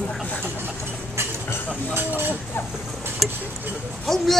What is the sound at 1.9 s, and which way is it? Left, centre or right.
Speech, right.